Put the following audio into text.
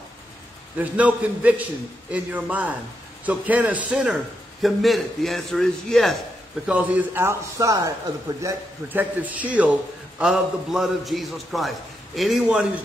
There's no conviction in your mind. So can a sinner commit it? The answer is yes, because he is outside of the protective shield of the blood of Jesus Christ. Anyone who's